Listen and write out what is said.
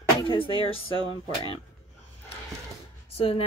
because they are so important. So now